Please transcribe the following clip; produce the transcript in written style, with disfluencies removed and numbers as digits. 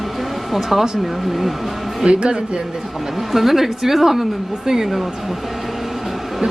잘하시네요, 선생님. 여기까지는 되는데 잠깐만요. 나 맨날 이렇게 집에서 하면은 못생겨가지고.